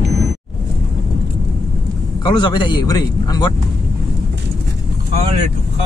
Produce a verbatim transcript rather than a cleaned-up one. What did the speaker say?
खावल' जाबाय थायो बोरै आनबट।